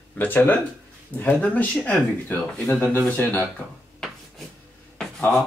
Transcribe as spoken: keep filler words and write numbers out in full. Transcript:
مثلا هذا ماشي un vecteur. الا درنا مثلا هكا A.